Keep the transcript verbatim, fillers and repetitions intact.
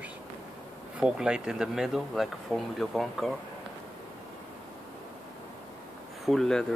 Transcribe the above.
Fog light in the middle like a Formula One car. Full leather.